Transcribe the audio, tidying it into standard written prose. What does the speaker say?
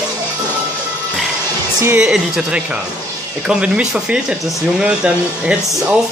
Ziehe Elite Trecker. Ey, komm, wenn du mich verfehlt hättest, Junge, dann hättest du es auf.